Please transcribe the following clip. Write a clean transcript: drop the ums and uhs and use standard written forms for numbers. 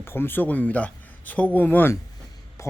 봄소금입니다. 소금은.